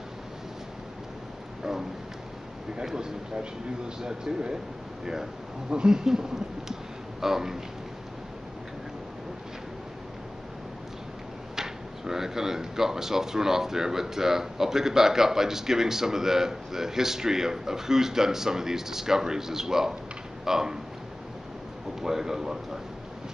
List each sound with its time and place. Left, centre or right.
2.7 s speech: centre
5.7 s speech: centre
6.7 s a sound: centre
11.5 s speech: centre
22.0 s speech: centre